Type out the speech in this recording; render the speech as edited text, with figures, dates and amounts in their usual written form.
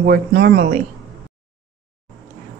Work normally.